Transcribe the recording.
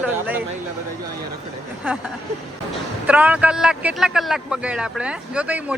લઈ. મહિલા બધા જો અહીંયા રખડે. 3 કલાક, કેટલા કલાક બગાડ્યા આપણે? જો તો એ.